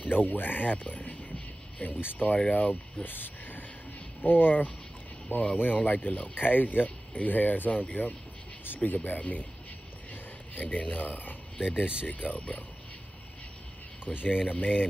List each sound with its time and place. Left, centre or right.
0.0 s a sound: left
2.0 s speech: left
2.2 s speech: left
5.3 s speech: left
5.6 s speech: left
10.5 s speech: left
11.8 s speech: right
12.1 s speech: left
14.0 s speech: left